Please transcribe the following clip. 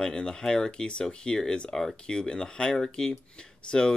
In the hierarchy, so here is our cube in the hierarchy. So